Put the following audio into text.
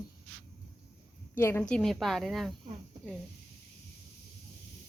แยกน้ำจิ้มให้ป้าด้วยนะเออ